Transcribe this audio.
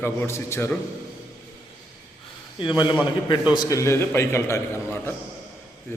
Cupboards ఇచ్చారు. ఇది మళ్ళీ మనకి పెంట్ హౌస్కి వెళ్ళేది పైకి వెళ్ళటానికి అనమాట. ఇది.